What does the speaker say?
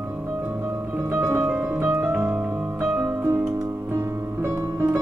(no speech)